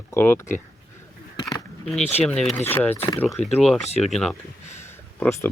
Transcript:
Колодки нічим не відлічаються друг від друга, всі однакові. Просто.